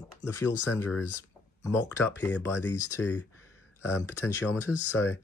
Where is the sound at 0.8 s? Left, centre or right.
Centre.